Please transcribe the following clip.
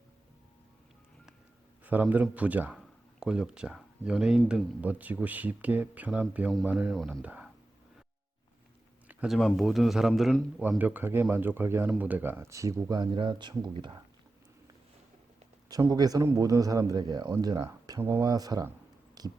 사람들은 부자, 권력자, 연예인 등 멋지고 쉽게 편한 배역만을 원한다. 하지만 모든 사람들은 완벽하게 만족하게 하는 무대가 지구가 아니라 천국이다. 천국에서는 모든 사람들에게 언제나 평화와 사랑,